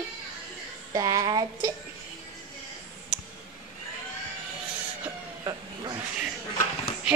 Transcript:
That's it.